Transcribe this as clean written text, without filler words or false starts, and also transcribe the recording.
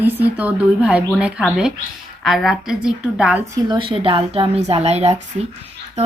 দিছি, তো দুই ভাই বোনে খাবে। আর রাত্রে যে একটু ডাল ছিল সে ডালটা আমি জ্বালাই রাখছি। তো।